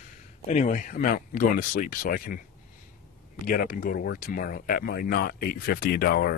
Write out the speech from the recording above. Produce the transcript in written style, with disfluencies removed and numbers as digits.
Anyway, I'm out. I'm going to sleep so I can get up and go to work tomorrow at my not $850